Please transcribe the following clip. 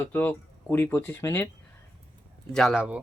তো 20-25 মিনিট জ্বালাবো।